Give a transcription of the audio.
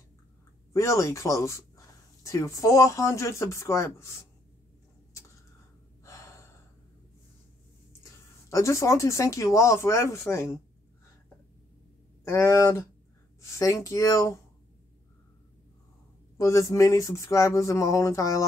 Really close to 400 subscribers. I just want to thank you all for everything. And thank you for this many subscribers in my whole entire life.